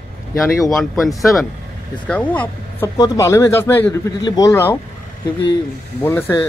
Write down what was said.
यानी कि 1.7 इसका। वो आप सबको तो मालूम है, जस्ट मैं रिपीटेडली बोल रहा हूँ क्योंकि बोलने से।